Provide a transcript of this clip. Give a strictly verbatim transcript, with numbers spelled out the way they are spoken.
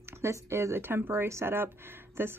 This is a temporary setup. This